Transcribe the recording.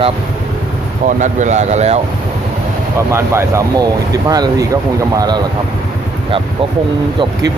ครับ พอนัดเวลากันแล้ว ประมาณบ่าย 3 โมงอีก15 นาทีก็คงจะมาแล้วล่ะครับ ครับ ก็คงจบคลิป